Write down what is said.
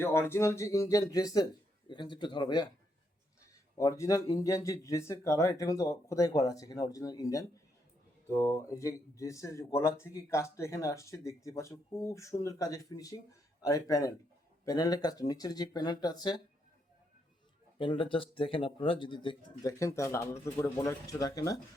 Original যে Indian ড্রেসের, এখান থেকে একটু ধরো ভাইয়া, অরিজিনাল ইন্ডিয়ান যে ড্রেসের কালার, এটা কিন্তু খোদাই করা আছে এখানে অরিজিনাল ইন্ডিয়ান। তো এই যে ড্রেসের গলা থেকে কাজটা এখানে আসছে, দেখতে পাচ্ছেন খুব সুন্দর কাজের ফিনিশিং। আর এই প্যানেলের কাজটা, নিচের যে প্যানেলটা আছে, প্যানেলটা জাস্ট দেখেন আপনারা, যদি দেখেন তাহলে আলাদা করে বলার কিছু রাখে না।